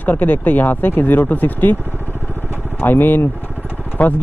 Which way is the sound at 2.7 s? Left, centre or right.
Left.